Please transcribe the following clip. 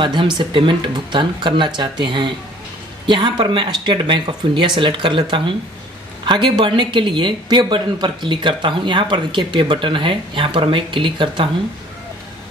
माध्यम से पेमेंट भुगतान करना चाहते हैं। यहाँ पर मैं State Bank of India select कर लेता हूँ। आगे बढ़ने के लिए पे बटन पर क्लिक करता हूँ। यहाँ पर देखिए पे बटन है, यहाँ पर मैं क्लिक करता हूँ।